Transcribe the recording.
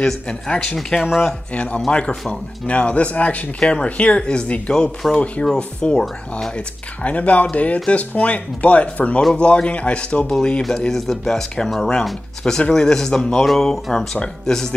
Is an action camera and a microphone. Now this action camera here is the GoPro Hero4. It's kind of outdated at this point, but for motovlogging, I still believe that it is the best camera around. Specifically, this is the this is the